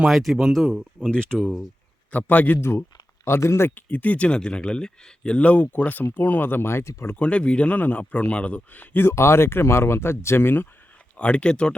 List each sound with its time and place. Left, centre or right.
0.1 s speech: centre
1.1 s speech: left
1.4 s speech: centre
2.1 s speech: left
2.6 s speech: left
3.8 s speech: left
6.7 s speech: left
7.2 s speech: left
7.8 s speech: left
9.0 s speech: left
11.2 s speech: left